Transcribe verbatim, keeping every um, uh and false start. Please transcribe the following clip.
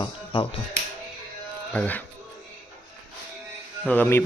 लावतो. बघा बघा मी.